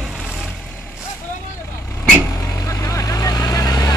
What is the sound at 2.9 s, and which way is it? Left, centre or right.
Vehicle, left.